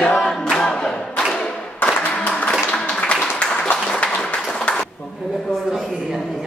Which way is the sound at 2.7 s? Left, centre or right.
Left.